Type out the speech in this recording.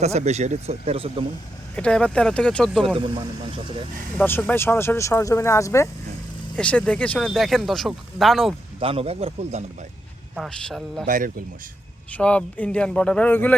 আচ্ছা বেশি, এটা 13-14 মন। এটা এবার 13 থেকে 14 মন। 14 মন মাংস আছে। দর্শক ভাই সরাসরি সরজমিনে আসবে, এসে দেখে শুনে দেখেন দর্শক, দানব। দানব, একবার ফুল দানব ভাই। মাশাআল্লাহ। বাইরের কলমস। সব ইন্ডিয়ান বর্ডার ওইগুলো।